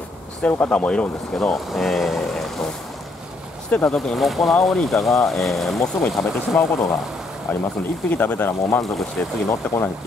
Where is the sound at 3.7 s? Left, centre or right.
Left.